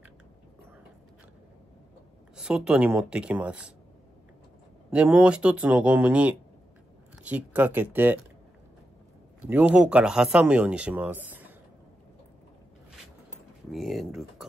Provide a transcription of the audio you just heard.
外に持ってきます。で、もう一つのゴムに引っ掛けて、両方から挟むようにします。見えるか。